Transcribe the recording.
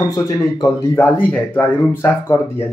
हम सोचे नहीं कल दिवाली है तो आज रूम साफ कर दिया।